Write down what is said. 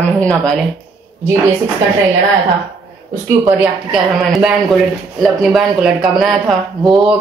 महीना पहले GTA 6 का ट्रेलर आया था, उसके ऊपर रिएक्ट किया था मैंने। अपनी बहन को लड़का बनाया था वो।